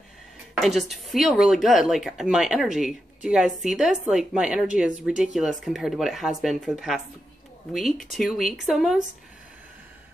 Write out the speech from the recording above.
And just feel really good. Like, my energy. Do you guys see this? Like, my energy is ridiculous compared to what it has been for the past week, 2 weeks almost.